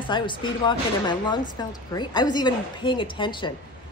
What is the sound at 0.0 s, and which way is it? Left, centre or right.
A woman's voice, centre.